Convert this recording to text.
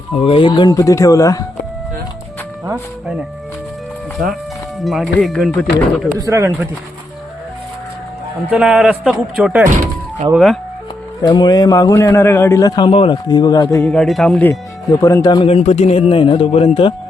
हा बघा, एक गणपती ठेवला. हा, काय नाही, आता मागे एक गणपती आहे, तो दुसरा गणपती. आमचा ना रस्ता खूप छोटा आहे हा बघा, त्यामुळे मागून येणाऱ्या गाडीला थांबावं लागतं. ही बघा, आता ही गाडी थांबली. जोपर्यंत आम्ही गणपती नेत नाही ना तोपर्यंत.